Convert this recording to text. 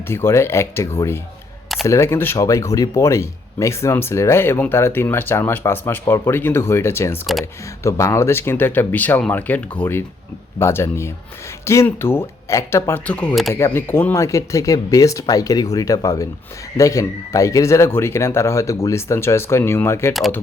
বৃদ্ধি করে একটা ঘড়ি। ছেলেরা কিন্তু সবাই ঘড়ি পরেই, ম্যাক্সিমাম ছেলেরা, এবং তারা 3 মাস, 4 মাস, 5 মাস পর পরই কিন্তু ঘড়িটা চেঞ্জ করে। তো বাংলাদেশ কিন্তু একটা বিশাল মার্কেট ঘড়ির বাজার নিয়ে। কিন্তু একটা পার্থক্য হয়ে থাকে, আপনি কোন মার্কেট থেকে বেস্ট পাইকারি ঘড়িটা পাবেন। দেখেন, পাইকারি যারা ঘড়ি কেনেন তারা হয়তো গুলিস্তান চয়েস করে, নিউ মার্কেট অথবা।